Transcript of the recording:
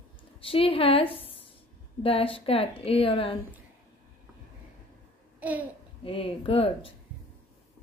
She has dash cat. A or an? A. A, good.